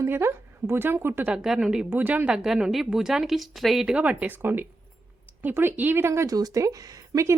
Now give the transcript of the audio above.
ఉంది కదా, భుజం కుట్టు దగ్గర నుండి, భుజం దగ్గర నుండి భుజానికి స్ట్రైట్గా పట్టేసుకోండి. ఇప్పుడు ఈ విధంగా చూస్తే మీకు.